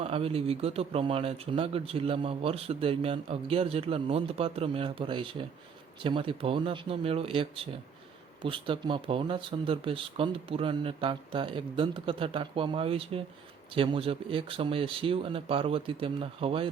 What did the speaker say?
આવેલી વિગતો પ્રમાણે જૂનાગઢ જિલ્લામાં વર્ષ દરમિયાન 11 જેટલા નોંધપાત્ર મેળા ભરાય છે, જેમાંથી ભવનાથનો મેળો એક છે. પુસ્તકમાં ભવનાથ સંદર્ભે સ્કંદ પુરાણને ટાંકતા એક દંતકથા ટાંકવામાં આવી છે, જે મુજબ એક સમયે શિવ અને પાર્વતી તેમના હવાઈ.